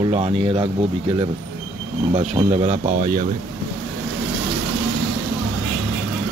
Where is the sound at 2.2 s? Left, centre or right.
Right.